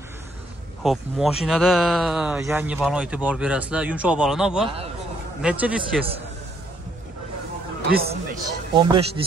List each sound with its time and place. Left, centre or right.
0.8 s speech: centre
7.9 s a man's voice: right
8.7 s speech: centre